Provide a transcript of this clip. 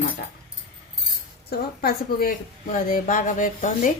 So పసుపు అదే బాగా వేగుతుంది.